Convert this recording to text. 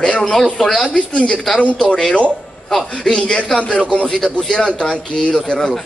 No, los toreros. ¿Has visto inyectar a un torero? Ah, inyectan, pero como si te pusieran tranquilo, cierra los